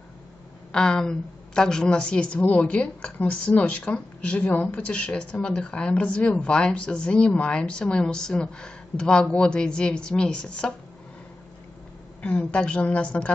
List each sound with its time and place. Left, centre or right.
0.7 s a woman's voice: centre
12.2 s a woman's voice: centre